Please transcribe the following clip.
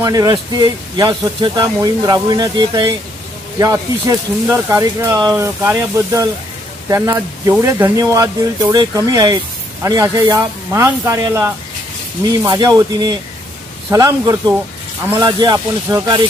आणि रस्ते या स्वच्छता मोहीम राबविण्यात येत आहे. या अतिशय सुंदर कार्याबद्दल त्यांना जेवढे धन्यवाद देईल तेवढे कमी आहेत आणि अशा या महान कार्याला मी माझ्या वतीने सलाम करतो. आम्हाला जे आपण सहकार्य.